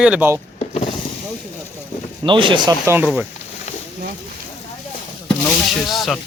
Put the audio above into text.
गेले भाव 957 रुपये, 907.